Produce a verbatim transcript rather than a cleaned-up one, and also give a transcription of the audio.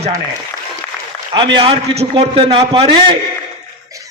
জানে। আমি আর কিছু করতে না পারি।